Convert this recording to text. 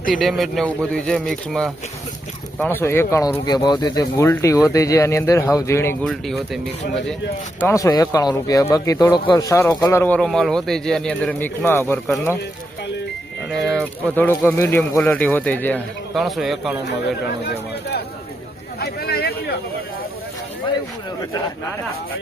Damage ને એવું બધું છે મિક્સમાં. 391 રૂપિયા ભાવ થયો છે. ગુલટી હોતી છે આની અંદર, હાવ ઝીણી ગુલટી હોતી મિક્સમાં છે. 391 રૂપિયા. બાકી થોડોક સારો કલરવાળો માલ હોતી છે આની અંદર મિક્સમાં આ પ્રકારનો, અને થોડોક મીડિયમ ક્વોલિટી હોતી છે. 391માં વેચાણું છે માલ.